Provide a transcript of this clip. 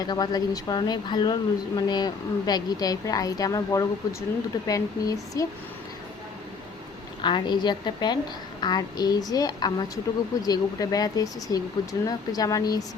হালকা পাতলা জিনিস পরানোই ভালো, লুজ মানে ব্যাগি টাইপের। আর এটা আমার বড় গোপুর জন্য দুটো প্যান্ট নিয়ে এসেছি, আর এই যে একটা প্যান্ট, আর এই যে আমার ছোটো গপু যে গপুটা বেড়াতে এসেছে সেই গপুর জন্য একটা জামা নিয়ে এসেছি।